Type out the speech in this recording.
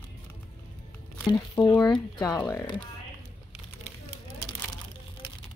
And $4.